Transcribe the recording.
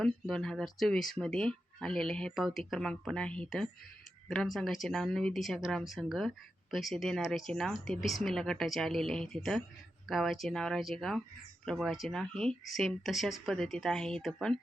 2024मध्ये आलेले आहे. पावती क्रमांक पण आहे इथं. ग्रामसंघाचे नाव नवी दिशा ग्रामसंघ, पैसे देणाऱ्याचे नाव ते बिस्मिला गटाचे आलेले आहे तिथं. गावाचे नाव राजेगाव, प्रभागाचे नाव हे सेम तशाच पद्धतीत आहे इथं पण.